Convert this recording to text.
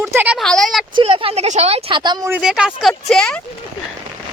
দূর থেকে ভালোই লাগছিল, এখান থেকে সবাই ছাতা মুড়ি দিয়ে কাজ করছে।